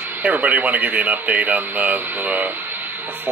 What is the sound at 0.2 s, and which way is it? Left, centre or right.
Speech, right.